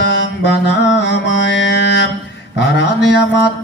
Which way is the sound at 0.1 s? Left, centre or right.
Left.